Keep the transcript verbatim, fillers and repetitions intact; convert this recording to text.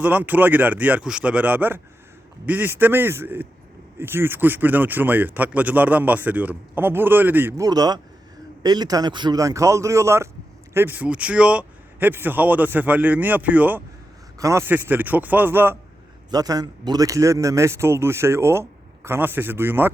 Tura girer diğer kuşla beraber. Biz istemeyiz iki üç kuş birden uçurmayı. Taklacılardan bahsediyorum. Ama burada öyle değil. Burada elli tane kuşu birden kaldırıyorlar. Hepsi uçuyor. Hepsi havada seferlerini yapıyor. Kanat sesleri çok fazla. Zaten buradakilerin de mest olduğu şey o. Kanat sesi duymak.